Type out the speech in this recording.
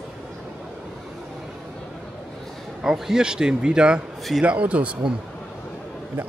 Auch hier stehen wieder viele Autos rum. Eine